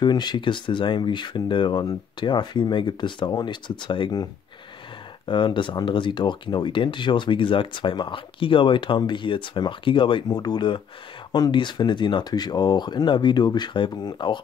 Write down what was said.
Schön schickes Design, wie ich finde. Und ja, viel mehr gibt es da auch nicht zu zeigen. Das andere sieht auch genau identisch aus. Wie gesagt, 2x8 GB haben wir hier, 2x8 GB Module. Und dies findet ihr natürlich auch in der Videobeschreibung. Auch